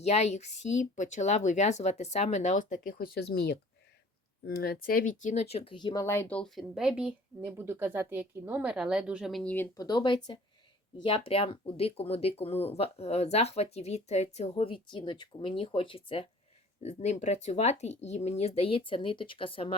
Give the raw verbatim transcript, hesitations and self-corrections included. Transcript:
Я їх всі почала вив'язувати саме на ось таких ось змійок. Це відтіночок Himalaya Dolphin Baby. Не буду казати, який номер, але дуже мені він подобається. Я прям у дикому-дикому захваті від цього відтіночку. Мені хочеться з ним працювати, і мені здається, ниточка сама.